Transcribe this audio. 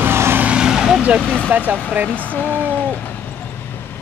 But Jackie is such a friend, so.